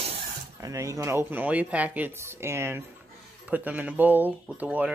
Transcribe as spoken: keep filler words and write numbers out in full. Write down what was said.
And then you're gonna open all your packets and put them in the bowl with the water.